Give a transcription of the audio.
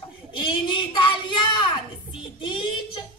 In italiano si dice.